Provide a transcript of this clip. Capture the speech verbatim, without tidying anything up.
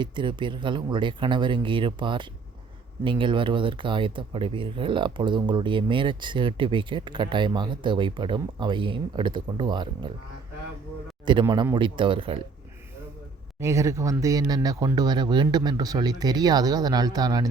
முடித்திருப்பீர்கள். உங்களுடைய கணவர் இங்கு இருப்பார். நீங்கள் வருவதற்கு ஆயத்தப்படுவீர்கள். அப்பொழுது உங்களுடைய மேரேஜ் சர்டிஃபிகேட் கட்டாயமாக தேவைப்படும். அவையையும் எடுத்துக்கொண்டு வாருங்கள். திருமணம் முடித்தவர்கள் அநேகருக்கு வந்து என்னென்ன கொண்டு வர வேண்டும் என்று சொல்லி தெரியாது. அதனால் தான் நான்.